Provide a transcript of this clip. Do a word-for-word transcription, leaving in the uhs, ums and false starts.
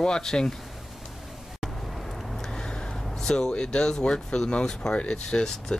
Watching. So it does work for the most part. It's just the